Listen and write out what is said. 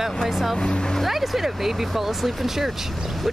About myself, I just made a baby fall asleep in church.